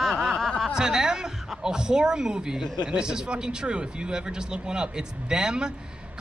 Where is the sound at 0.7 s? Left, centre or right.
Centre.